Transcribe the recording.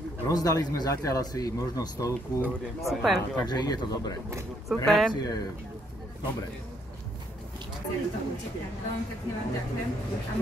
Rozdali sme zatiaľ asi možno stovku. Super. Takže je to dobré. Super. Reakcie dobre. Veľmi pekne vám ďakujem.